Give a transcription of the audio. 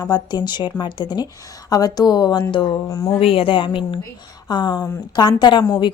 ಅವತ್ತಿನ ಶೇರ್ ಮಾಡ್ತಿದ್ದೀನಿ. ಅವತ್ತು ಒಂದು ಮೂವಿ ಅದೇ, I mean Kantara movie.